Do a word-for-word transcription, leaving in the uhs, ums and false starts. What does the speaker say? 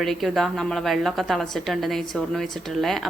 അപ്പോഴേക്കും ഇതാ നമ്മളെ വെള്ളമൊക്കെ തിളച്ചിട്ടുണ്ട് നെയ്ച്ചോറിന് വെച്ചിട്ടുള്ളത്.